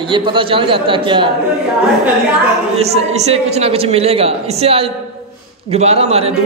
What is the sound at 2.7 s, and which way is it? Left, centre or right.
A man's voice, right.